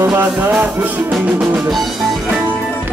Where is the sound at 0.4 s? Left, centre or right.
Right.